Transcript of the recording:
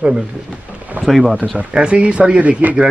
में मिलती है। सही बात है सर। ऐसे ही सर ये देखिए।